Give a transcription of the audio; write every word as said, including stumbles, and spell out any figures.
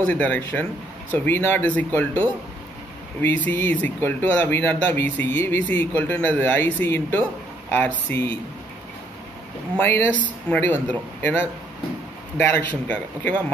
Opposite direction. So V naught is equal to V C E is equal to, அதான் we not தான் V C E, V C E equal to என்னது? I C into R C. Minus முன்னாடி வந்துடும், ஏன்னா டைரக்ஷனுக்காக, ஓகேவா?